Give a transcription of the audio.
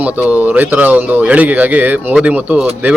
ಮತ್ತು ರೈತರ ಒಂದು ಏಳಿಗೆಗಾಗಿ ಮೋದಿ ಮತ್ತು ದೇವೇಗೌಡ.